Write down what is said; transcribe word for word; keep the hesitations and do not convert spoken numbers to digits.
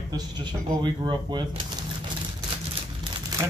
This is just what we grew up with. And